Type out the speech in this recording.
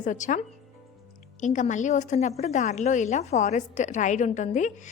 వచ్చాం. ఇంకా మళ్ళీ వస్తున్నప్పుడు దారిలో ఇలా ఫారెస్ట్ రైడ్ ఉంటుంది.